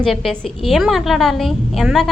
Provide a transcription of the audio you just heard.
చెప్పేసి ఏం మాట్లాడాలి? ఎందాక.